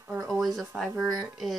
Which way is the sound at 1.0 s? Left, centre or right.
Right.